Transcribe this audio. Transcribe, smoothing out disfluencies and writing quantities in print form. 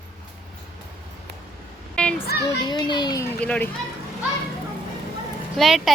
Friends, good evening. ಇಲ್ಲಿ ನೋಡಿ, plate.